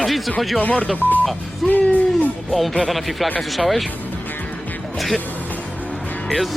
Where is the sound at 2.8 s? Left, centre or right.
Centre.